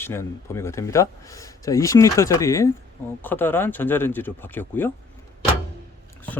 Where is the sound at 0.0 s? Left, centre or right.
Centre.